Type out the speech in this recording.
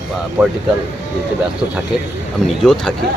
Political ইয়েতে ব্যস্ত থাকে, আমি নিজেও থাকি।